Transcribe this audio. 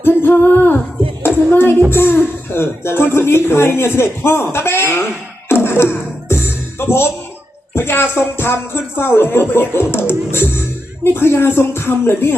ท่านพ่อ ฉันไหว้ด้วยจ้า เออ คนคนนี้ใครเนี่ยเสด็จพ่อ ตะเบง ก็ผมพญาทรงธรรมขึ้นเฝ้าแล้ว นี่พญาทรงธรรมเหรอเนี่ย